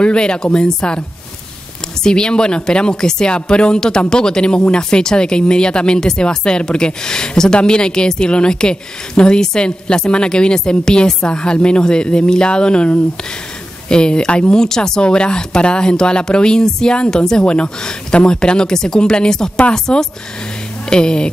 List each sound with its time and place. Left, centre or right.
0.0 s speech: centre
2.0 s speech: centre